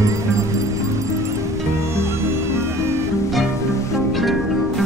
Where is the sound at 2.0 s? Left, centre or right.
Right.